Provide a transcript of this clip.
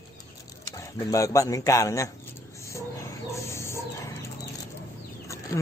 Mình mời các bạn miếng cà này nha.